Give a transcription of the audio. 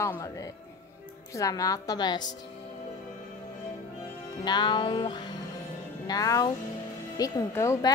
Of it. Because I'm not the best. Now, we can go back.